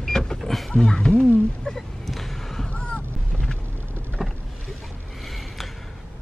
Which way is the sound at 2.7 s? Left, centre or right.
Left.